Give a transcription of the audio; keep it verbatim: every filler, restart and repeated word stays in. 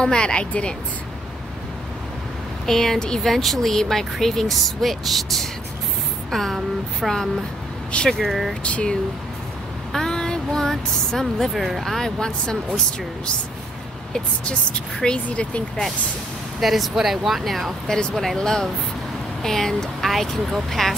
Mad I didn't. And eventually my craving switched um, from sugar to I want some liver, I want some oysters. It's just crazy to think that that is what I want now. That is what I love. And I can go past.